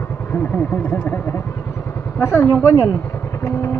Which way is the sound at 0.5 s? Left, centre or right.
Left.